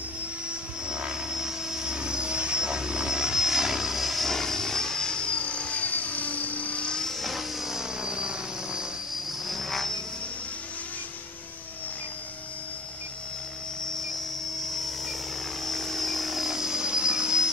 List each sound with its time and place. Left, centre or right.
0.8 s vehicle: right; by 4.3 s centre
4.3 s helicopter: centre; by 6.9 s left
6.9 s vehicle: centre
7.2 s vehicle: centre
7.6 s helicopter: centre
9.5 s helicopter: centre
15.6 s helicopter: centre